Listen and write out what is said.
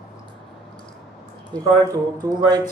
Equal to 2 by